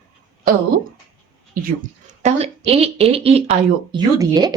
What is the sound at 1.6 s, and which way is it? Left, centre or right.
A woman's voice, right.